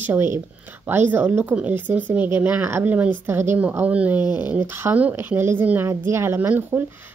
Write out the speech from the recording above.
شوائب. وعايزه أقول لكم السمسم يا جماعة قبل ما نستخدمه أو نطحنه إحنا لازم نعديه على منخل.